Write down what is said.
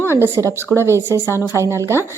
And syrups కూడా వేసేసాను ఫైనల్గా.